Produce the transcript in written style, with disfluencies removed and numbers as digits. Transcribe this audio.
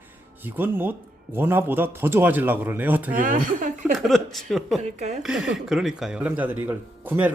이건 뭐 원화보다 더 좋아지려고 그러네요. 어떻게 보면. 그렇죠. 그럴까요? 그러니까요. 관람자들이 이걸 구매를